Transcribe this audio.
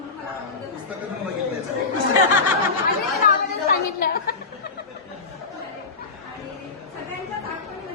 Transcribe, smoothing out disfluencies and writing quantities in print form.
मला आनंद झाला. पुस्तकं पण बघितले. आणि तिला अगोदर सांगितलं. आणि सगळ्यांच्याच आठवणी.